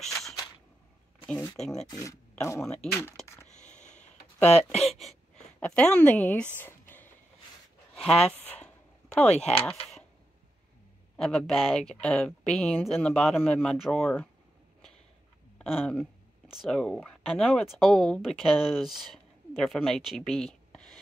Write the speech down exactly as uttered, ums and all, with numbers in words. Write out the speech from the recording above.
Anything that you don't want to eat. But I found these half, probably half of a bag of beans in the bottom of my drawer. Um, so I know it's old because they're from H E B.